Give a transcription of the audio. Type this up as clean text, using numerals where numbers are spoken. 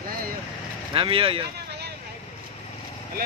Ma'am, here.